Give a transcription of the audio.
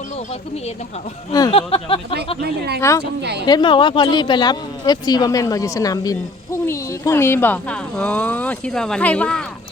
โลค่อยคือมีเอ็นน้ำเขา ไม่เป็นไร เอ้า ช่องใหญ่ เห็นบอกว่าพอลลี่ไปรับ FC บอแมนบอกอยู่สนามบิน พรุ่งนี้ พรุ่งนี้บอกอ๋อ คิดว่าวัน ใคร นี้ ว่า